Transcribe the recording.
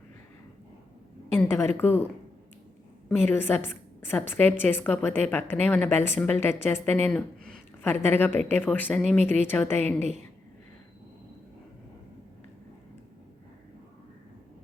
ఇంతవరకు మీరు సబ్స్క్రైబ్ చేసుకోకపోతే పక్కనే ఉన్న bell symbol touch చేస్తే నేను ఫర్దర్గా పెట్టే పోస్ట్స్ అన్నీ మీకు రీచ్ అవుతాయండి.